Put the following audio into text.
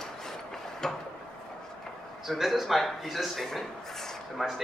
So this is my thesis statement. So my